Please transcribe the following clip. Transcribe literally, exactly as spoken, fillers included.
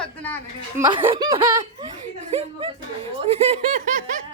ಮ-